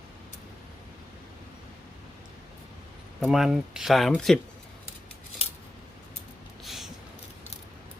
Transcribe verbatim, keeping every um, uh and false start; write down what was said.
ประมาณสามสิบ